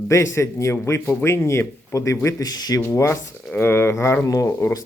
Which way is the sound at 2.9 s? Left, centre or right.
Left.